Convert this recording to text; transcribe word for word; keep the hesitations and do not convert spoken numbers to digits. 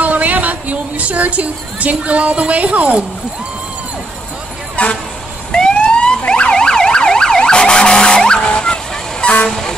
Dollarama, you'll be sure to jingle all the way home.